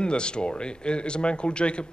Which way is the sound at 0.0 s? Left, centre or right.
Left.